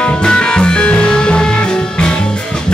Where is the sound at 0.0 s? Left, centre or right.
Left.